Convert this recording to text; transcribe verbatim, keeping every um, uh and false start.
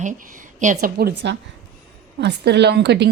आहे याचा पुढचा अस्तर लावून कटिंग.